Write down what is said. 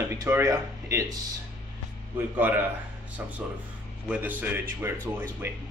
Victoria, we've got some sort of weather surge where it's always wet.